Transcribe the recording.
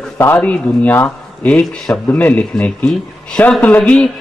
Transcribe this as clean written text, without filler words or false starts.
सारी दुनिया एक शब्द में लिखने की शर्त लगी।